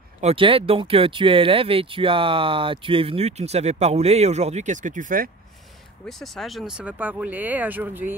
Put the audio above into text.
Ok, donc tu es élève et tu es venu, tu ne savais pas rouler et aujourd'hui, qu'est-ce que tu fais? Oui, c'est ça, je ne savais pas rouler. Aujourd'hui,